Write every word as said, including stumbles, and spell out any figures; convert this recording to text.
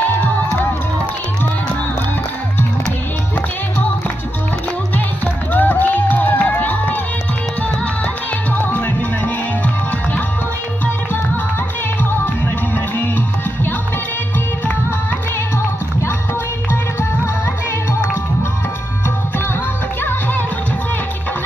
हो खबरों की तरह, क्यों देखते हो मुझको यूं बेसब्रों की तरह? क्या मेरे दीवाने हो, नहीं नहीं, क्या कोई परवाने हो, नहीं नहीं, क्या मेरे दीवाने हो, क्या कोई परवाने हो? काम क्या है मुझसे इतना?